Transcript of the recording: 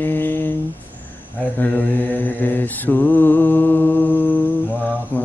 Re su.